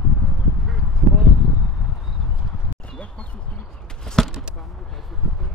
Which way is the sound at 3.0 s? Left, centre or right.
Left.